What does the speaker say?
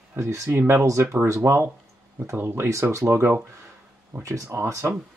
As you see, metal zipper as well with the little ASUS logo, which is awesome.